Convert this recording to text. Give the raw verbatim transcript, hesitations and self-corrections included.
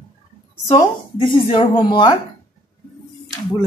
So this is your homework.